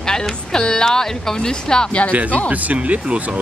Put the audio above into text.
Alles klar, ich komme nicht klar. Ja, let's go. Der sieht ein bisschen leblos aus.